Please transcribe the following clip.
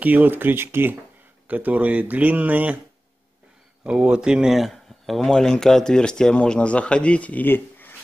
Такие вот крючки, которые длинные. Вот ими в маленькое отверстие можно заходить и